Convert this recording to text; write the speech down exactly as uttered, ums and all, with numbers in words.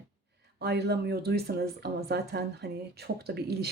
Ayrılamıyorduysanız ama zaten hani çok da bir ilişki.